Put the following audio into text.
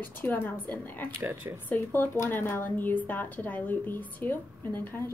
There's 2 mLs in there. Gotcha. So you pull up 1 ml and use that to dilute these two, and then kind of